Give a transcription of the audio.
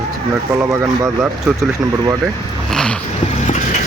আপনার কলাবাগান বাজার 44 নম্বর ওয়ার্ডে।